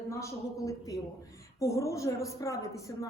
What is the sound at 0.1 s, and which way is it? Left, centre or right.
Speech, centre.